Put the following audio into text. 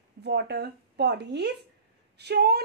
Water bodies shown.